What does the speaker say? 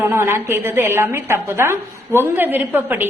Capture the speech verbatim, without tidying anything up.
நான் செய்தது எல்லாமே தப்பு தான். உங்க விருப்பப்படி.